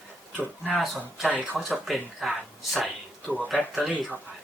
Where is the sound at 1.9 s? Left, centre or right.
Centre.